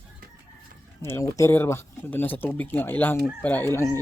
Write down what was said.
Ilang waterer ba? So, doon na sa tubig nga ilang para ilang.